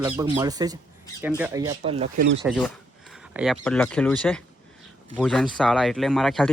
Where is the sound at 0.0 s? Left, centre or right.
Centre.